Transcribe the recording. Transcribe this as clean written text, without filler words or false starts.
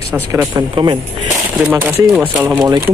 Subscribe, dan komen. Terima kasih. Wassalamualaikum.